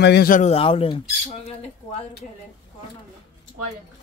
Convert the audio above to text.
Bien saludable. Son grandes cuadros que le forman, ¿no? ¿Cuáles?